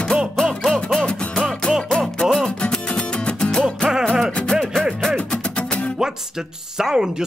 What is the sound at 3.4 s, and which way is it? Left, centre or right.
Music, left.